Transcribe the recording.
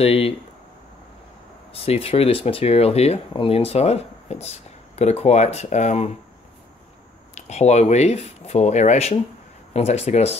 See through this material here on the inside. It's got a quite hollow weave for aeration, and it's actually got a